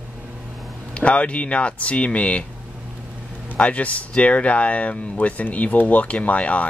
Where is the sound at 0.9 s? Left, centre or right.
Left.